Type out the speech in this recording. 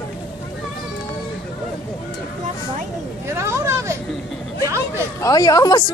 It's not biting. Get a hold of it. Drop it. Oh, you almost.